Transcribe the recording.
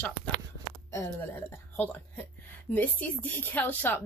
Hold on. mistysdecalshop.